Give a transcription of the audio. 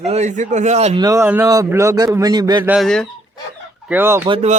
જોઈ શકો છો, આ નવા નવા બ્લોગર બની બેઠા છે, કેવા ફતવા.